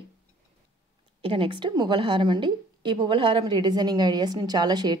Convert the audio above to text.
ఇక నెక్స్ట్ మువ్వలహారం అండి. ఈ మువ్వలహారం రీడిజైనింగ్ ఐడియాస్ నేను చాలా షేర్